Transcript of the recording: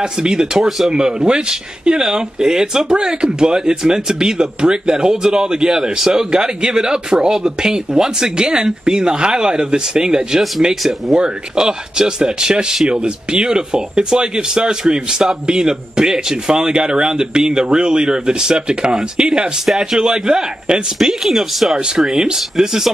Has to be the torso mode, which, you know, it's a brick, but it's meant to be the brick that holds it all together. So gotta give it up for all the paint once again being the highlight of this thing that just makes it work. Oh, just that chest shield is beautiful. It's like if Starscream stopped being a bitch and finally got around to being the real leader of the Decepticons. He'd have stature like that. And speaking of Starscreams, this is